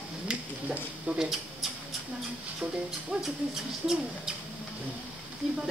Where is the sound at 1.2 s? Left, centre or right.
Centre.